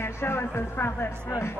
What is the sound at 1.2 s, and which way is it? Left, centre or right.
Speech, left.